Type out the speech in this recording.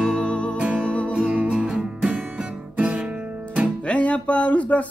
Venha para os braços.